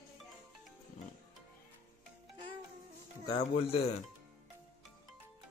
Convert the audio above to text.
काय बोलते?